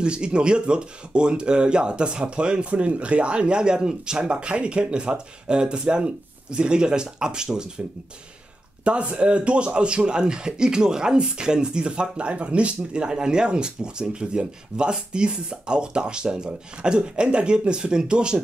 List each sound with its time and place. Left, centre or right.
0.0 s speech: right
8.8 s speech: right